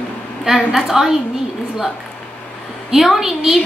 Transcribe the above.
And that's all you need is luck. You only need